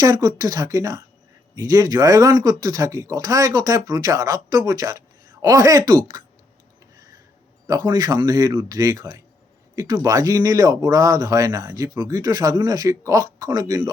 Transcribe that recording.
করতে থাকে না, নিজের জয়গান করতে থাকে, কথায় কথায় প্রচার, আত্মপ্রচার অহেতুক, তখনই সন্দেহের উদ্রেক হয়। একটু বাজি নিলে অপরাধ হয় না। যে প্রকৃত সাধু না, সে কখনো কিন্তু।